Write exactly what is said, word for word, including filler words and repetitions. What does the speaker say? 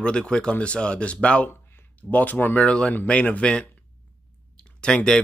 Really quick on this uh, this bout, Baltimore, Maryland main event. Tank Davis.